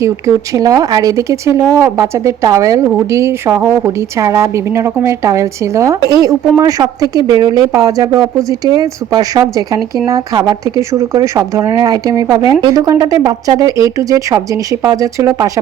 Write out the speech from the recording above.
Cute cute ছিল। আর এদিকে ছিল বাচ্চাদের টাওয়েল, হুডি সহ হুডি ছাড়া বিভিন্ন রকমের টাওয়েল ছিল। এই উপমার সব থেকে বেরোলে পাওয়া যাবে অপোজিটে সুপার শপ, যেখানে কিনা খাবার থেকে শুরু করে সব ধরনের আইটেমই পাবেন। এই দোকানটাতে বাচ্চাদের A to Z সব জিনিসই পাওয়া যাচ্ছিল।